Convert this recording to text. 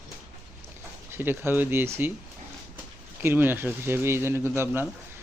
সেটা খাইয়ে দিয়েছি কৃমিনাশক হিসেবে। এই জন্য কিন্তু আপনার।